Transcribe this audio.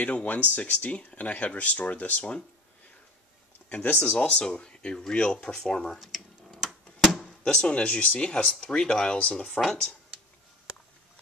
160, and I had restored this one. And this is also a real performer. This one, as you see, has three dials in the front.